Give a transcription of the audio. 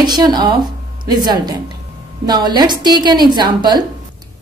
Direction of resultant. Now let's take an example.